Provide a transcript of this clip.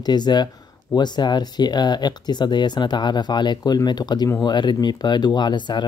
ممتازة وسعر فئة اقتصادية. سنتعرف على كل ما تقدمه الريدمي باد وعلى السعر.